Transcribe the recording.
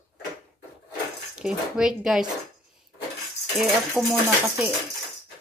Okay, wait guys. I-off ko muna kasi.